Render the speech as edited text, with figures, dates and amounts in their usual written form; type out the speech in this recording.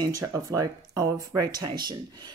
Center of rotation.